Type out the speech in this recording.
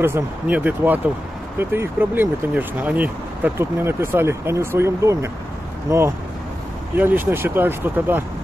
Образом неадекватов. Это их проблемы, конечно. Они, как тут мне написали, они в своем доме. Но я лично считаю, что когда